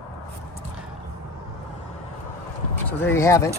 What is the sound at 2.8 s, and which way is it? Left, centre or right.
Speech, centre.